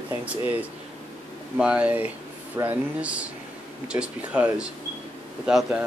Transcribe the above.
Things is my friends, just because without them.